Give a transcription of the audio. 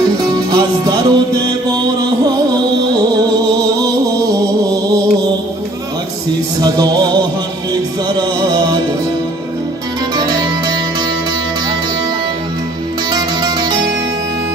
از در و دیوارها عکسی صدا هم می‌گذرد.